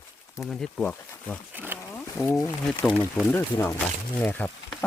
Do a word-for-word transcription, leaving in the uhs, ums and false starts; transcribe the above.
ว่ามันเฮ็ดปวกบ่ โอ้เฮ็ดตรงน้ำฝนเด้อพี่น้องบ้านนี่ครับ